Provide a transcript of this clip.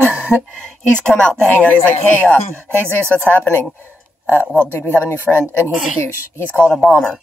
He's come out to hang out. He's like, hey, Zeus, what's happening? Well, dude, we have a new friend, and he's a douche. He's called a bomber.